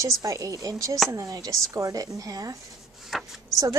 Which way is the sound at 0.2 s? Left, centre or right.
Right.